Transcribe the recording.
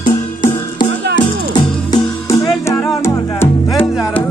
पहले जा रहा और मोल। पहले जा रहा।